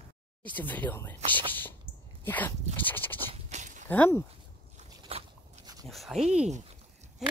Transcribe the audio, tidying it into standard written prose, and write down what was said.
Ist du wilde Hummel. Hier, komm. Komm. Ja, fein.